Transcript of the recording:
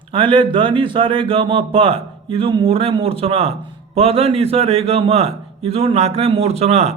ಆಮೇಲೆ ದ ನಿ ಸ ರೇ ಗ ಮ ಪ, ಇದು ಮೂರನೇ ಮೂರ್ಛನ. ಪ ದ ನಿ ಸ ರೇ ಗ ಮ, ಇದು ನಾಲ್ಕನೇ ಮೂರ್ಛನ.